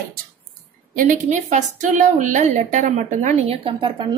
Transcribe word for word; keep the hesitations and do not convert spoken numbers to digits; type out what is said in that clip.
என்றைக்குமே ஃபஸ்ட்டில் உள்ள லெட்டரை மட்டும்தான் நீங்கள் கம்பேர் பண்ணணும்.